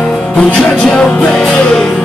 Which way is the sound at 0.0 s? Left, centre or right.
Centre.